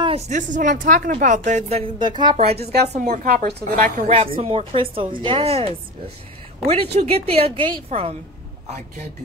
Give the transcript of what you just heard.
This is what I'm talking about. The copper. I just got some more copper so that I can wrap some more crystals. Yes. Yes. Where did you get the agate from? I get.